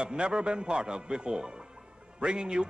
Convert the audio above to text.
Have never been part of before, bringing you.